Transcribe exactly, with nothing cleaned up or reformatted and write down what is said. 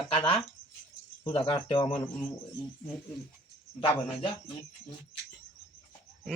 কাটা সুদা কাটতেও আমার ডাবে না যা।